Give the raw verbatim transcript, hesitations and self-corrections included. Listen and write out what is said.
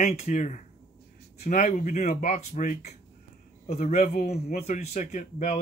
Hank here. Tonight we'll be doing a box break of the Revell one thirty-second Battle.